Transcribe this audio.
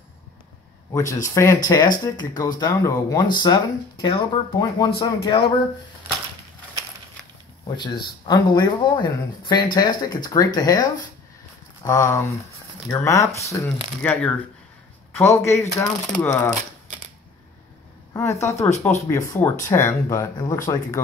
which is fantastic. It goes down to a 1.7 caliber, 0.17 caliber, which is unbelievable and fantastic. It's great to have. Your MOPPs, and you got your 12 gauge down to I thought there was supposed to be a 410, but it looks like it goes